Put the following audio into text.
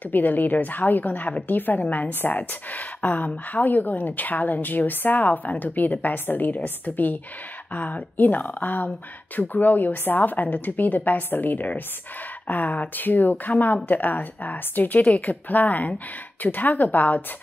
To be the leaders, how you're going to have a different mindset, how you're going to challenge yourself and to be the best leaders, to be, to grow yourself and to be the best leaders, to come up with a strategic plan to talk about.